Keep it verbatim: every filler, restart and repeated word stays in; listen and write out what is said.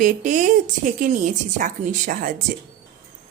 বেটে ছেঁকে নিয়েছি ছাঁকনির সাহায্যে।